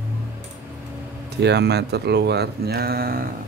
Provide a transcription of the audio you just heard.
Diameter luarnya.